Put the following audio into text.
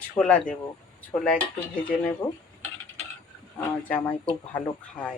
ছোলা দেব, ছোলা একটু ভেজে নেব। আমার জামাই খুব ভালো খায়।